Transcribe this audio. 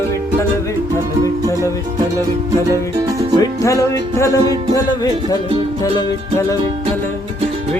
Vitthal Vitthal Vitthal Vitthal Vitthal Vitthal Vitthal Vitthal Vitthal Vitthal Vitthal Vitthal.